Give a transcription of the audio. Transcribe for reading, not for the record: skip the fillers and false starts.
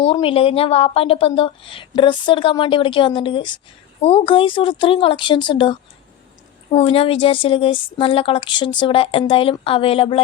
ഓർമ്മയില്ല. ഞാൻ വാപ്പാന്റെ ഒപ്പം എന്തോ ഡ്രസ്സ് എടുക്കാൻ വേണ്ടി ഇവിടേക്ക് വന്നിട്ടുണ്ട് ഗൈസ്. ഓ ഗൈസ്, ഇവിടെ ഇത്രയും കളക്ഷൻസ് ഉണ്ടോ? ഓ, ഞാൻ വിചാരിച്ചില്ല ഗൈസ്. നല്ല കളക്ഷൻസ് ഇവിടെ എന്തായാലും അവൈലബിൾ.